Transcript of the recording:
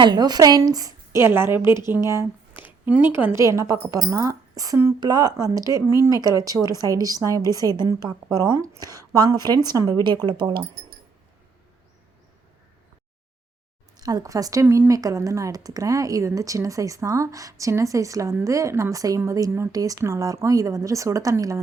Hello friends, எல்லோரும் எப்படி இருக்கீங்க? இன்றைக்கி வந்துட்டு என்ன பார்க்க போகிறோன்னா, சிம்பிளாக வந்துட்டு மீல் மேக்கர் வச்சு ஒரு சைட் டிஷ் தான் எப்படி செய்யுதுன்னு பார்க்க போகிறோம். வாங்க ஃப்ரெண்ட்ஸ், நம்ம வீடியோக்குள்ளே போகலாம். அதுக்கு first meal maker வந்து நான் எடுத்துக்கிறேன். இது வந்து சின்ன சைஸ் தான். சின்ன சைஸில் வந்து நம்ம செய்யும்போது இன்னும் டேஸ்ட் நல்லாயிருக்கும். இதை வந்துட்டு சுட தண்ணியில்.